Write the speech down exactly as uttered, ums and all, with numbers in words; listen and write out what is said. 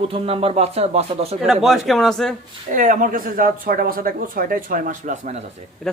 প্রথম নাম্বার বাচ্চা, বাচ্চা দর্শক এটা বয়স কেমন আছে? এ আমার কাছে যা ছয়টা বাচ্চা দেখবো ছয়টাই ছয় মাস প্লাস মাইনাস আছে। এটা।